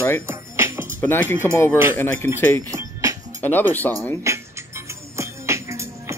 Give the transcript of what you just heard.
Right? But now I can come over and I can take another song.